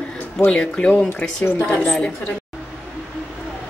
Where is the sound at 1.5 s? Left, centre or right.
Left.